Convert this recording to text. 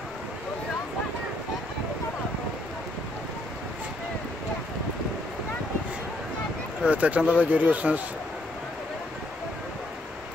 Evet, ekranda da görüyorsunuz.